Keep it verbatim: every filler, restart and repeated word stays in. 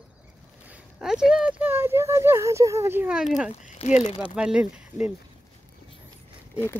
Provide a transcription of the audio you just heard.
आजा आजा आजा आजा आजा आजा आजा, ये ले बाबा, ले ले ले। एक।